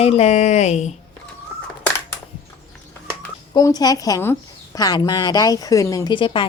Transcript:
เลย กุ้งแช่แข็งผ่านมาได้คืนหนึ่งที่เจ๊ปาน